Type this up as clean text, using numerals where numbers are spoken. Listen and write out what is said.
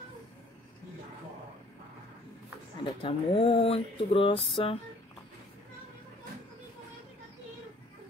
Ainda tá muito grossa.